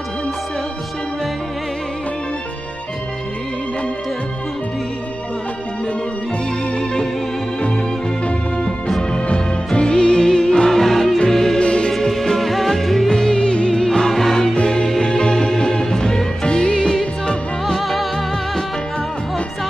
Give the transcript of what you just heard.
Himself shall reign, and pain and death will be but memories. Dreams, I have dreams, I have dreams. Dreams are what our hopes are.